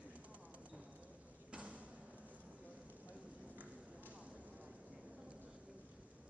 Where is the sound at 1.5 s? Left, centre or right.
Right.